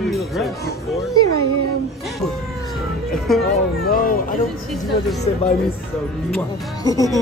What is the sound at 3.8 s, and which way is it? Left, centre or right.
Speech, left.